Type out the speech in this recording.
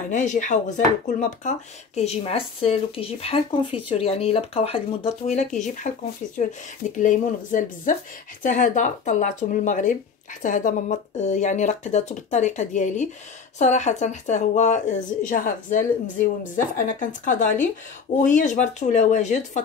ناجحة وغزال، وكل ما بقى كيجي معسل وكيجي بحال confiture، يعني الا بقى واحد المدة طويلة كيجي بحال confiture. ديك الليمون غزال بزاف. حتى هذا طلعته من المغرب، حتى هذا ماما يعني رقدته بالطريقة ديالي صراحة، حتى هو جاها غزال مزيون بزاف. أنا كنت قاضالي وهي جبرته لا واجد.